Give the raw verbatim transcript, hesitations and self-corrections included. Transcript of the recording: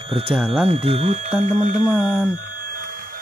Berjalan di hutan teman-teman.